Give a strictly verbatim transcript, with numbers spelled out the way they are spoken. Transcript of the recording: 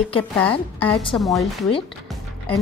Take a pan, add some oil to it.